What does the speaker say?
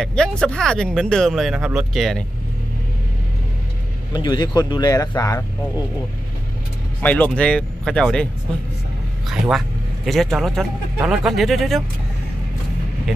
ยังสภาพยังเหมือนเดิมเลยนะครับ รถแกนี่ มันอยู่ที่คนดูแลรักษานะโอ้โอ้โอ้ ไม่ล่มใช่ข้าเจ้าดิเฮ้ย ใครวะ เดี๋ยวเดี๋ยวจอดรถจอดรถก่อนเดี๋ยวเดี๋ยวเดี๋ยว